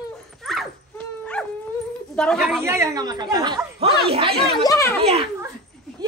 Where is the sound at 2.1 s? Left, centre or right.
Centre.